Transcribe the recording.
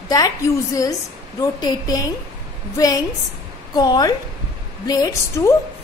That uses rotating wings called blades to